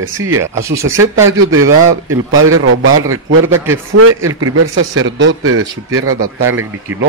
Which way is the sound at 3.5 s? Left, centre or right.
Centre.